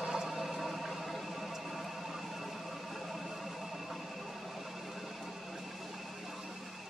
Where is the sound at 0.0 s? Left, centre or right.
Centre.